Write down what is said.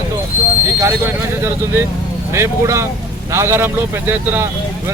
ఈ కార్యక్రమం నిర్వహించడం జరుగుతుంది. రేపు కూడా నాగారంలో పెద్ద ఎత్తున.